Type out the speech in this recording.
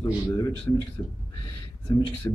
Да го заявя, че самички се.